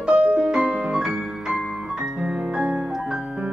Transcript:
(no speech)